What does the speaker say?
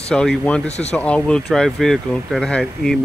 SLE1. This is an all-wheel drive vehicle that I had